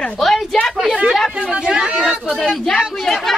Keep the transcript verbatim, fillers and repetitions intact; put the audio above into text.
Ой, дякуємо, дякуємо, дякуємо, господарі, дякуємо.